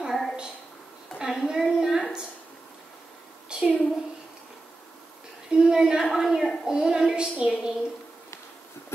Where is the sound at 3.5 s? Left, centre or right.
Right.